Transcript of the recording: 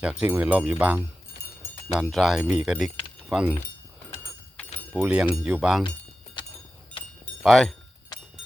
จากสิ่งแวดล้อมอยู่บ้าง ด้านซ้ายมีกระดิกฟัง ผู้เลี้ยงอยู่บ้าง ไป